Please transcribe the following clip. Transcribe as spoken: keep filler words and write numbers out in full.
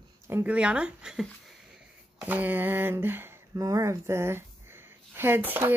And Ghouliana. And more of the heads here.